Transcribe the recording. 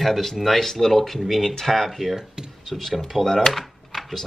Have this nice little convenient tab here. So I'm just gonna pull that out, just